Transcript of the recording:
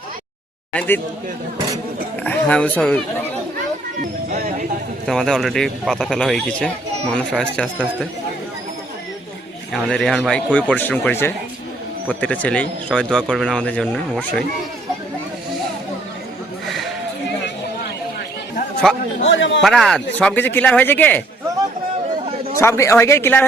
হ্যাঁ, সব তো আমাদের অলরেডি পাতা ফেলা হয়ে গেছে, মানুষ আসছে আস্তে আস্তে। আমাদের রেহান ভাই খুবই পরিশ্রম করেছে, প্রত্যেকটা ছেলেই। সবাই দোয়া করবেন আমাদের জন্য অবশ্যই। ফারহাদ, সব কিছু ক্লিয়ার হয়েছে কি? সব হয়ে গেছে ক্লিয়ার?